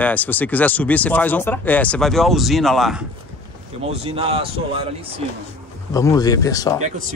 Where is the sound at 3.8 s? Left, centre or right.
Centre.